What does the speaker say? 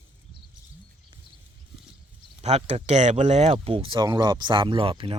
ผักกะแก่เบิดแล้ว ปลูกสองรอบสามรอบพี่น้อ